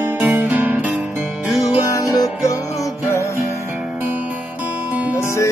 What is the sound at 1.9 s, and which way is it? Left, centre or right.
Music, left.